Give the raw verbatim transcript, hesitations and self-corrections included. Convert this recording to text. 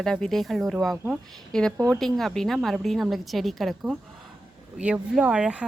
தான் விதைகள் உருவாகும். இதை போட்டிங்க அப்படின்னா மறுபடியும் நம்மளுக்கு செடி கிடக்கும். எவ்வளோ அழகாக.